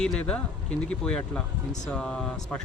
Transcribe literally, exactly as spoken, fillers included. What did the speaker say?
లేదా కిందికి పోయి అట్లా మీన్స్ స్పష్ట.